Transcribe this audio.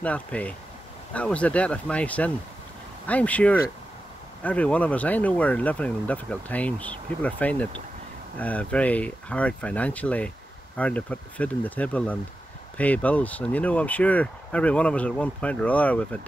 Not pay. That was the debt of my sin. I'm sure every one of us, I know we're living in difficult times. People are finding it very hard financially, hard to put food on the table and pay bills. And you know, I'm sure every one of us at one point or other we've had